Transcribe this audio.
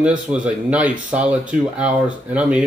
This was a nice solid 2 hours, and I mean,